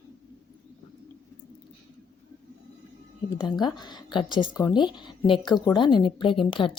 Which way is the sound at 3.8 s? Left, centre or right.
Centre.